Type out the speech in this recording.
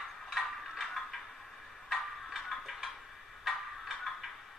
(no speech)